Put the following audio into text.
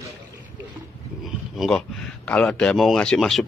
Monggo, kalau ada mau ngasih masuk.